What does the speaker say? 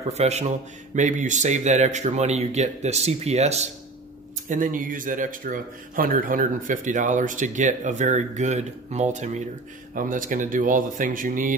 Professional. Maybe you save that extra money, you get the CPS, and then you use that extra $100, $150 to get a very good multimeter that's going to do all the things you need.